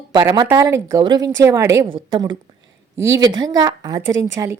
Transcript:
పరమతాలని గౌరవించేవాడే ఉత్తముడు. ఈ విధంగా ఆచరించాలి.